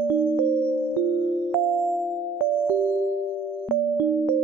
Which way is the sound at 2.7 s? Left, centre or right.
Centre.